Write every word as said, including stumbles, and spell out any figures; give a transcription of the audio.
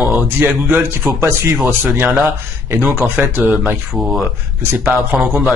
On dit à Google qu'il faut pas suivre ce lien-là et donc en fait euh, bah, il faut que c'est pas à prendre en compte dans